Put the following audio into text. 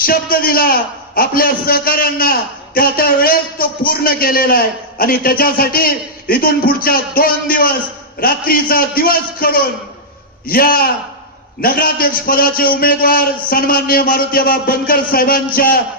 शब्द दिला आपल्या सहकाऱ्यांना, त्या त्या वेळेस तो पूर्ण केलेला आहे. आणि त्याच्यासाठी इथून पुढच्या 2 दिवस रात्रीचा दिवस करून या नगराध्यक्ष पदाचे उमेदवार सन्माननीय मारुती आबा बनकर साहेबांच्या.